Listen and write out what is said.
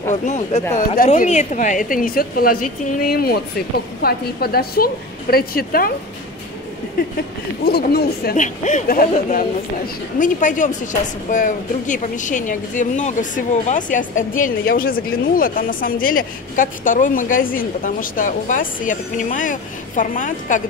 Вот, ну, это Да. А кроме этого, это несет положительные эмоции. Покупатель подошел, прочитал, улыбнулся. Да, однозначно. Мы не пойдем сейчас в другие помещения, где много всего у вас. Я отдельно, я уже заглянула, там на самом деле как второй магазин, потому что у вас, я так понимаю, формат, как